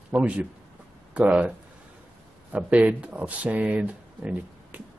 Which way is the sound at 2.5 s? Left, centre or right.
Centre.